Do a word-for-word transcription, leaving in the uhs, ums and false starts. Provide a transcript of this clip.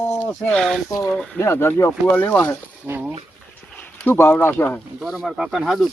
છે આમ તો બે હજાર જેવા પૂરા લેવા છે. શું ભાવ રાખ્યો છે? બરોબર, મારા કાકાને હાદું.